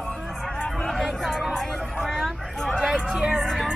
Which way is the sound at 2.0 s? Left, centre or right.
Centre.